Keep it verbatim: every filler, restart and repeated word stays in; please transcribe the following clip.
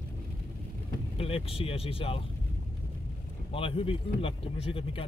Pleksien sisällä. Mä olen hyvin yllättynyt siitä, mikä.